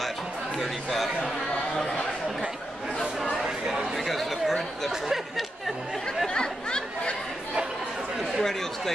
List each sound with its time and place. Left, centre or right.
0.6 s a sound: centre
3.4 s chatter: centre
6.2 s chatter: left
8.4 s chatter: centre